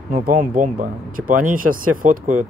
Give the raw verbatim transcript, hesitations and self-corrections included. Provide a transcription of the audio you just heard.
Ну, по-моему, бомба. Типа, они сейчас все фоткают.